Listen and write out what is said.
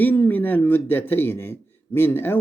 Minel müddeteyni min.